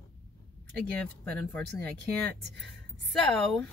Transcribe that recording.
A gift, but unfortunately I can't. So.